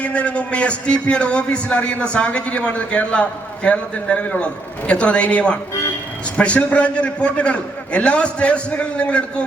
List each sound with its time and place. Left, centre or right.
0.0 s a man's voice: left